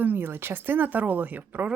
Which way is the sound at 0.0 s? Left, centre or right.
Right.